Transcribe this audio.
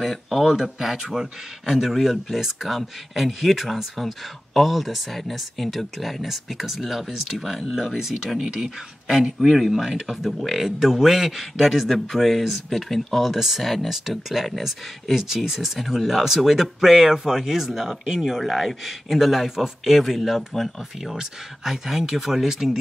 All the patchwork and the real bliss come, and He transforms all the sadness into gladness, because love is divine, love is eternity. And we remind of the way that is the bridge between all the sadness to gladness is Jesus, and who loves away the prayer for His love in your life, in the life of every loved one of yours. I thank you for listening.